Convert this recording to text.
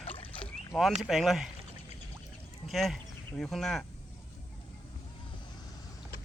ร้อนชิบเองเลย โอเควิวข้างหน้า